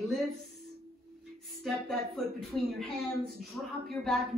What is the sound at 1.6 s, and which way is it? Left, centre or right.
A woman's voice, centre.